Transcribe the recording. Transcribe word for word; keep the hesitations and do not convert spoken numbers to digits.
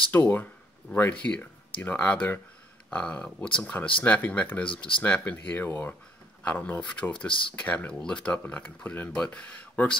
Store right here, you know, either uh, with some kind of snapping mechanism to snap in here, or I don't know if, if this cabinet will lift up and I can put it in, but works.